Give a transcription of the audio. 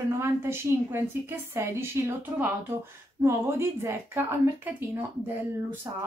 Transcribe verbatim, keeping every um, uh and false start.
Novantacinque anziché sedici, l'ho trovato nuovo di zecca al mercatino dell'U S A.